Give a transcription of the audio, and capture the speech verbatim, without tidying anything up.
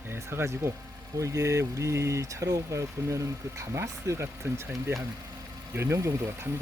예, 사가지고 뭐 이게 우리 차로 보면은 그 다마스 같은 차인데 한 열 명 정도가 탑니다.